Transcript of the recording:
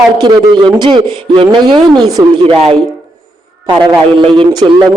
பார்க்கிறது என்று என்னையே நீ சொல்கிறாய். பரவாயில்லை என் செல்லமே.